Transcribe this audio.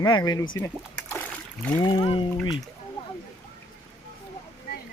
มากเลยดูสิเนี่ย อุ้ย